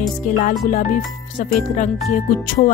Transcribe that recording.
इसके लाल गुलाबी सफ़ेद रंग के गुच्छों।